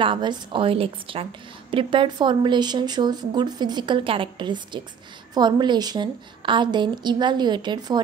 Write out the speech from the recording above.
Flowers oil extract. Prepared formulation shows good physical characteristics. Formulation are then evaluated for